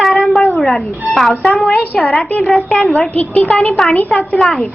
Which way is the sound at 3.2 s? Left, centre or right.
Left.